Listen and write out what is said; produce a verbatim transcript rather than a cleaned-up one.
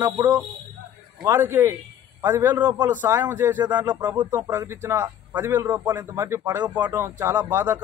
అప్పుడు వారికి పదివేల రూపాయలు సాయం చేసే దాంట్లో ప్రభుత్వం ప్రకటించిన పదివేల రూపాయలు ఇంత మట్టి పడకపోవడం చాలా బాధాకరం.